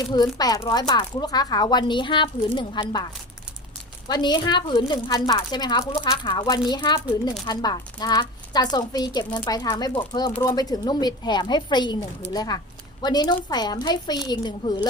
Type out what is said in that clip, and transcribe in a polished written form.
ผืน 800 บาท คุณลูกค้าขาวันนี้ 5 ผืน 1,000 บาท วันนี้ 5 ผืน 1,000 บาทใช่ไหมคะคุณลูกค้าขาวันนี้ 5 ผืน 1,000 บาทนะคะจัดส่งฟรีเก็บเงินปลายทางไม่บวกเพิ่มรวมไปถึงนุ่มมิดแถมให้ฟรีอีก1ผืนเลยค่ะ วันนี้นุ่มแฝมให้ฟรีอีก1ผืน